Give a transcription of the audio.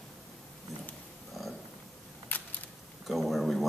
go where we went.